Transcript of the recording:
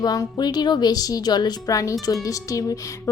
এবং 20টিরও বেশি জলজ প্রাণী, 40টির।